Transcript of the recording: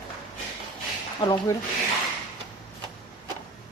เอาลงพื้น